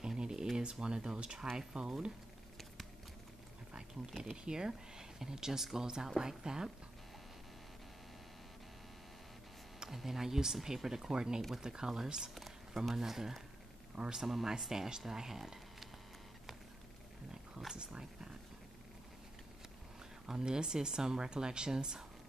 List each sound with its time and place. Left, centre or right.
0.0 s a sound: centre
0.6 s speech: right
4.2 s speech: centre
9.8 s speech: centre
17.3 s a sound: centre
17.7 s dog: right
20.2 s speech: centre